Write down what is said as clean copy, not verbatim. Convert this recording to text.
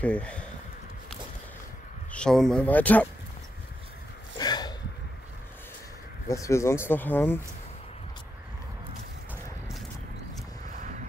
Okay. Schauen wir mal weiter, was wir sonst noch haben.